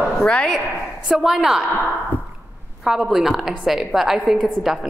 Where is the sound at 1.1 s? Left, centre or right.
Centre.